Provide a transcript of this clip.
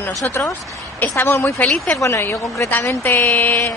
Nosotros estamos muy felices, bueno, yo concretamente.